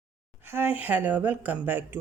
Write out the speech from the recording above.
Hi, hello, welcome back to.